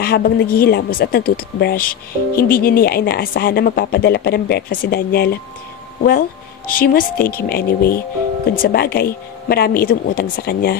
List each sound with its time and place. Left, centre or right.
0.0 s speech: left
6.7 s speech: left